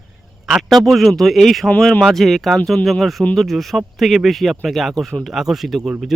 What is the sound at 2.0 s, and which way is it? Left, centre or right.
Speech, centre.